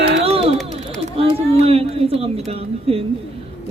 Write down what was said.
아, 정말 죄송합니다. 아무튼.